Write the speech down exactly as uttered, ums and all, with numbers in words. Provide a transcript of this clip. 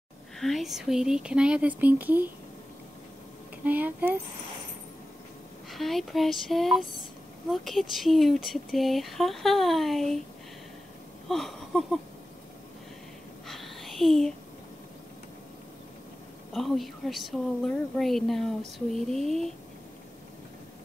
Hi, sweetie. Can I have this binky? Can I have this? Hi, precious. Look at you today. Hi. Oh. Hi. Oh, you are so alert right now, sweetie.